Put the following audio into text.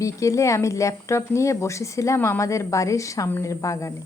বিকেলে আমি ল্যাপটপ নিয়ে বসেছিলাম আমাদের বাড়ির সামনের বাগানে।